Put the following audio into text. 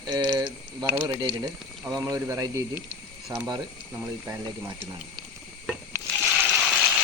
വറവ് റെഡി ആയിട്ടുണ്ട്. അപ്പോൾ നമ്മളൊരു വെറൈറ്റി ആയിട്ട് സാമ്പാർ നമ്മൾ ഈ പാനിലേക്ക് മാറ്റുന്നതാണ്.